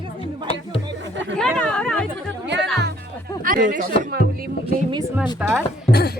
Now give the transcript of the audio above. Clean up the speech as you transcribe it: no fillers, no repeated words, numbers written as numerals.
ज्ञानेश्वर माऊली नेहमीच म्हणतात.